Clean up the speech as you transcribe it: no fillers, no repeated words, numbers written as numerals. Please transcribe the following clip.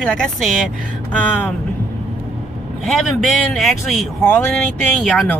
Like I said, haven't been actually hauling anything. Y'all know.